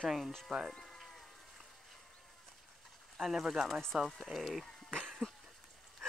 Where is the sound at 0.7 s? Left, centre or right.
Centre.